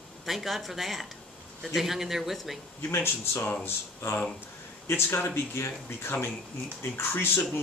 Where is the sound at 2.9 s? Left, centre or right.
Left.